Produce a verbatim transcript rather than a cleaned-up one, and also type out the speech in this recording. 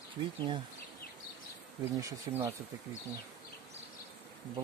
Квітня, вірніше сімнадцяте квітня.